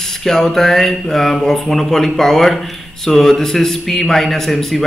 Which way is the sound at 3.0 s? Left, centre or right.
Centre.